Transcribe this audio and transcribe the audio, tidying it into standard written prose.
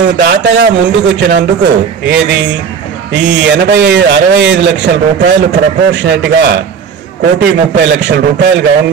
దాతగా ముందుకు వచ్చినందుకు ఏది ఈ 65 లక్షల రూపాయలు ప్రపోర్షనేట్గా 1,30,00,000 రూపాయలు గవర్నమెంట్.